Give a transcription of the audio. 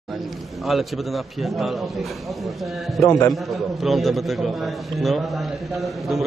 Ale cię będę napierdalał. Prądem. Prądem będę go. No. Będę.